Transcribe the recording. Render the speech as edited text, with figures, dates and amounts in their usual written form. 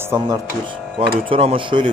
Standart bir varyatör ama şöyle.